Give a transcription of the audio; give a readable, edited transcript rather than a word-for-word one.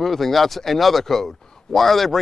Smoothing, that's another code. Why are they bringing